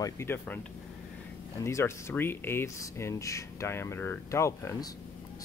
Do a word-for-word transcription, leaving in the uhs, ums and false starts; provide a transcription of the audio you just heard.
Might be different. And these are three eighths inch diameter dowel pins.